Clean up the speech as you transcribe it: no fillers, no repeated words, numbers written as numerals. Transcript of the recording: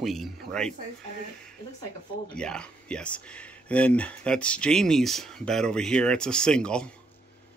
Queen, right? It looks like a folder. Yeah, yes. And then that's Jamie's bed over here. It's a single.